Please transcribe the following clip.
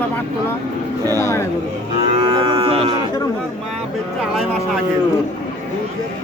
8 তোলা, সেরকম হয় না গরু। মা বেচছে 2.5 মাস আগে।